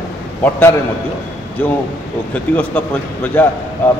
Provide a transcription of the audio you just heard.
ପଟ୍ଟାରେ ମଧ୍ୟ ଯେଉଁ କ୍ଷତିଗ୍ରସ୍ତ ପ୍ରଜା।